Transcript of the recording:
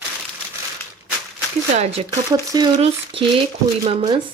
Güzelce kapatıyoruz ki kuymamız